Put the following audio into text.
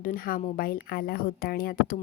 हा मोबाईल आला होता आणि आता.